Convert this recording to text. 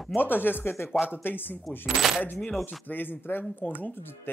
Moto G54 tem 5G, Redmi Note 3 entrega um conjunto de